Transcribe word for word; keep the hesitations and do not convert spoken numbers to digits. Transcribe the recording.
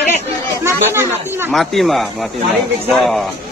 মাটিমাহ, মাটিমাহ। বাহ।